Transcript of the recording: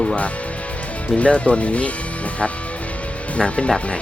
ตัว mirror ตัวนี้นะครับ หนังเป็นแบบไหน